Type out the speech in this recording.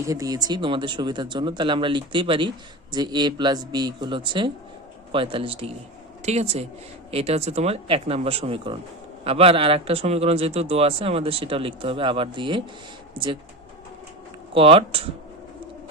লিখে দিয়েছি তোমাদের সুবিধার জন্য। তাহলে আমরা লিখতেই পারি যে এ plus B equal হচ্ছে 45 ডিগ্রি। ঠিক আছে, এটা হচ্ছে তোমার এক নাম্বার সমীকরণ। আবার আর একটা সমীকরণ যেহেতু দেওয়া আছে, আমাদের সেটাও লিখতে হবে আবার দিয়ে, যে কট।